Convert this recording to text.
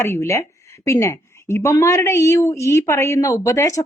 അറിയൂലേ. പിന്നെ ഇവന്മാരുടെ ഈ പറയുന്ന ഉപദേശം.